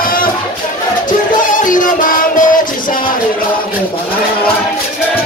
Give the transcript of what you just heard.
Chisarira mambo, chisarira kumana.